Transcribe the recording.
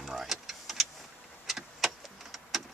Right.